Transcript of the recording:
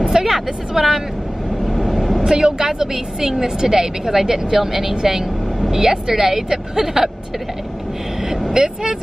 So yeah, this is what so you guys will be seeing this today because I didn't film anything yesterday to put up today. This has